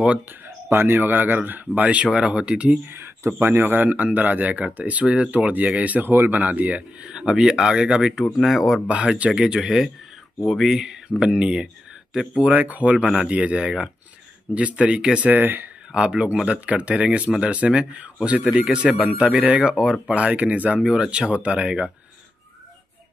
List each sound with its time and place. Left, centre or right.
0.7 s speech: right; by 2.8 s centre
2.9 s speech: right; by 8.8 s centre
8.8 s speech: centre
12.4 s speech: right
15.3 s speech: right
15.9 s speech: centre